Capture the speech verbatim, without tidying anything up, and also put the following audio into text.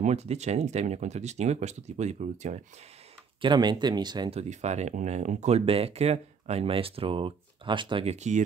Molti decenni il termine contraddistingue questo tipo di produzione. Chiaramente mi sento di fare un, un callback al maestro hashtag.